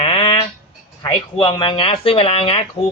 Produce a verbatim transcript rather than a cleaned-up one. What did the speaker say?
ไขควงมางัดซึ่งเวลางัดครู